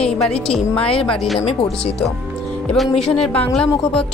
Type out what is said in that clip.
এই বাড়িটি মায়ের বাড়ি নামে পরিচিত এবং মিশনের বাংলা মুখপত্র।